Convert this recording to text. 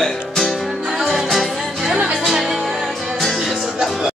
No me gusta. Yo no me sé la letra.